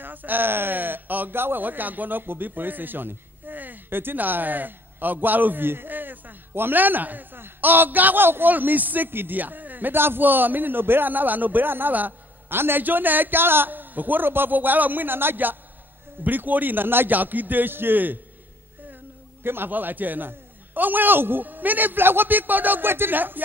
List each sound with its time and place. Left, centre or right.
0.0 s speech: right
7.6 s a man's voice: right
9.4 s a man's voice: right
10.2 s a man's voice: right
12.8 s a man's voice: right
17.1 s a man's voice: right
19.4 s a man's voice: right
19.7 s a man's voice: right